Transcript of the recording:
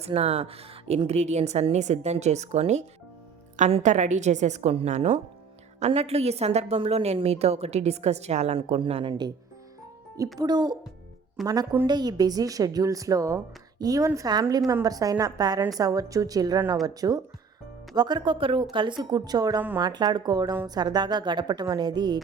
Ingredients అన్నీ సిద్ధం చేసుకొని అంతా రెడీ చేసేసుకుంటున్నాను. అన్నట్లు ఈ సందర్భంలో నేను మీతో ఒకటి డిస్కస్ చేయాలనుకుంటున్నానండి. ఇప్పుడు మనకుండే ఈ బిజీ షెడ్యూల్స్లో even family members అయినా, పేరెంట్స్ అవ్వచ్చు, చిల్డ్రన్ అవ్వచ్చు, ఒకరికొకరు కలిసి కూర్చోవడం, మాట్లాడుకోవడం, సరదాగా గడపటం అనేది.